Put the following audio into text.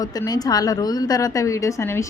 అవుతున్నాయి. చాలా రోజుల తర్వాత వీడియోస్ అనేవి.